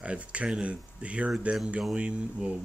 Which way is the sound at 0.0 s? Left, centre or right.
Centre.